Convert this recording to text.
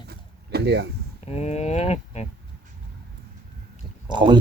เป็นเรื่อง ของ